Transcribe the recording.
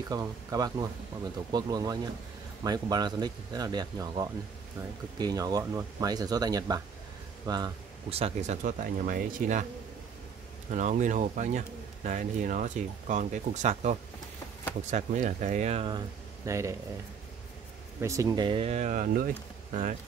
Các bác luôn, bảo hiểm tổ quốc luôn các bác nhé. Máy của Panasonic rất là đẹp, nhỏ gọn. Đấy, cực kỳ nhỏ gọn luôn. Máy sản xuất tại Nhật Bản và cục sạc thì sản xuất tại nhà máy China. Nó nguyên hộp bác nhá. Đấy thì nó chỉ còn cái cục sạc thôi. Cục sạc mới là cái này để vệ sinh cái lưỡi. Đấy.